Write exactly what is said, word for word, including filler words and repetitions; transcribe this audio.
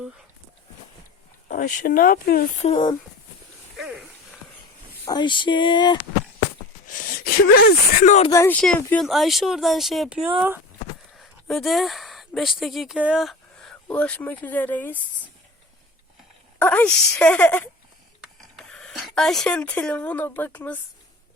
Ayşe, ne yapıyorsun? Ayşe. Kübra, sen oradan şey yapıyorsun. Ayşe oradan şey yapıyor. Ve de beş dakikaya ulaşmak üzereyiz. Ayşe. Ayşe'nin telefona bakması.